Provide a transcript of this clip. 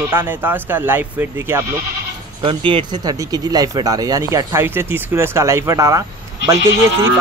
छोटा नहीं था। इसका लाइफ वेट देखिए आप लोग 28 से 30 kg life weight आ रहा है, यानी कि 28 से 30 किलो इसका लाइफ वेट आ रहा। बल्कि ये सिर्फ